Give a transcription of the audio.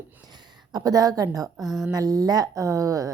അപ്പോൾ ഇതാ കണ്ടോ, നല്ല.